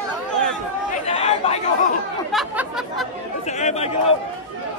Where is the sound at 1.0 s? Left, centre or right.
Centre.